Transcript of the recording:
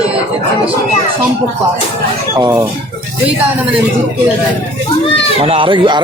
একজনের সাথে আমার সম্পর্ক আছে। ও। ওই কারণে মানে আমি জিত করে যাই। মানে আরেক।